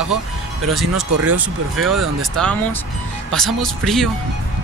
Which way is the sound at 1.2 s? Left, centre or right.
Right.